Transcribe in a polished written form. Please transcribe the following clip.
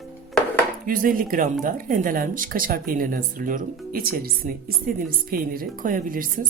150 gram da rendelenmiş kaşar peynirini hazırlıyorum. İçerisine istediğiniz peyniri koyabilirsiniz.